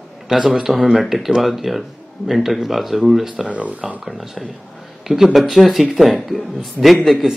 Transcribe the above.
मैं समझता हूँ हमें मैट्रिक के बाद या इंटर के बाद ज़रूर इस तरह का कोई काम करना चाहिए, क्योंकि बच्चे सीखते हैं, देख देख के।